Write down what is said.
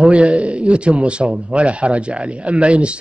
يتم صومه ولا حرج عليه. أما إن